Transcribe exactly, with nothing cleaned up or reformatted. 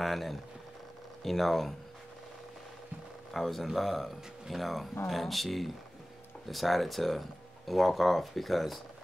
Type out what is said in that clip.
And, you know, I was in love, you know, and she decided to walk off because.